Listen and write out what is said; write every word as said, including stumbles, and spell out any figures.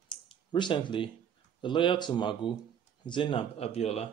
Recently, a lawyer to Magu, Zainab Abiola.